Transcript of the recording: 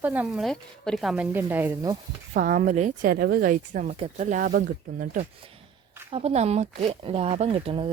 അപ്പോൾ നമ്മൾ ഒരു കമന്റ് ഉണ്ടായിരുന്നു, ഫാമിൽ ചിലവ് കഴിച്ച് നമുക്ക് എത്ര ലാഭം കിട്ടുന്നു കേട്ടോ. അപ്പോൾ നമുക്ക് ലാഭം കിട്ടുന്നത്.